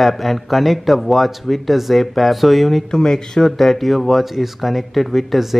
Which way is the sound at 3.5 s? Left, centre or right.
Centre.